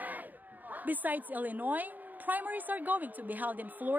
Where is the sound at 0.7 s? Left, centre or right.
Right.